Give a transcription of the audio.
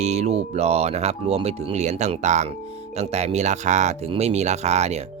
รูปหล่อนะครับ รวมไปถึงเหรียญต่างๆ ตั้งแต่มีราคาถึงไม่มีราคาเนี่ย